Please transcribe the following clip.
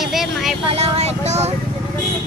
নেবে মায়ের পালা হয়তো।